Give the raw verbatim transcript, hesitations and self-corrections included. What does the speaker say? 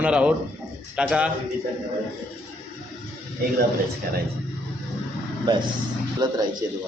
आहोत. टाका. एकदा प्रेस करायचं, बस. बोलत राहायचे. तुम्हाला.